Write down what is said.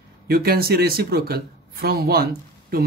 You can see reciprocal from 1 to.